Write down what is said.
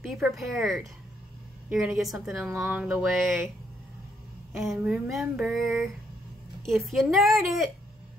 Be prepared. You're gonna get something along the way. And remember, if you nerd it,